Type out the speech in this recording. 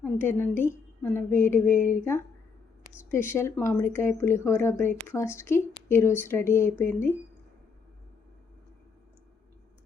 అంతేనండి, మన వేడి వేడిగా స్పెషల్ మామిడికాయ పులిహోర బ్రేక్ఫాస్ట్కి ఈరోజు రెడీ అయిపోయింది.